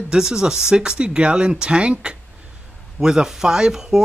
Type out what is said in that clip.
This is a 60-gallon tank with a 5